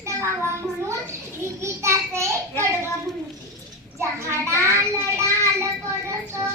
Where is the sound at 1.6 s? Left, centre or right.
Right.